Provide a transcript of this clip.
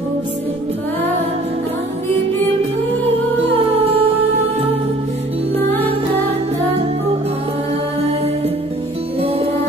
Buksan pa ang dibdib ko, matatagpuan.